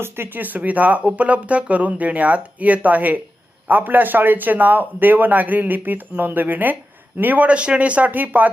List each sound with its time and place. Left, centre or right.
0.0 s a man's voice: right